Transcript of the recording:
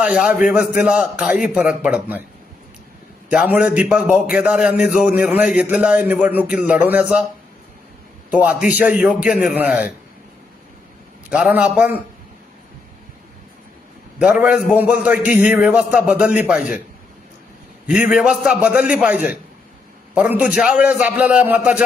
ह्या व्यवस्थेला काही फरक पडत नाही. त्यामुळे दीपक भाऊ केदार यांनी जो निर्णय घेतलेला आहे निवडणुकीत लढवण्याचा, तो अतिशय योग्य निर्णय आहे. कारण आपण दरवेळेस बोंबलतोय की ही व्यवस्था बदलली पाहिजे, ही व्यवस्था बदलली पाहिजे, परंतु ज्या वेळेस आपल्याला या मताच्या